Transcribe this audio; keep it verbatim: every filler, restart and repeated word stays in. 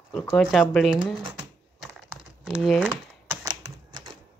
Look how it bling. Yeah.